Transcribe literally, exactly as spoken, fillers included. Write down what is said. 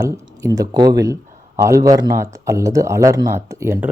இந்த கோவில் ஆழ்வார்நாத் அல்லது அலர்நாத் என்று.